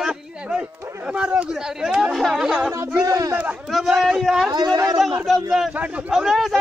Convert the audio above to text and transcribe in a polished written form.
মারো ঘুরে। ভাই, আর জীবনে এটা করতাম না। আমরা।